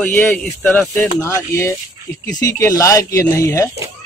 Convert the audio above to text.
ये इस तरह से ना, ये किसी के लायक ये नहीं है।